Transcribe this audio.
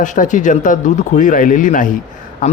महाराष्ट्राची जनता दूधखुळी राहिलेली नाही.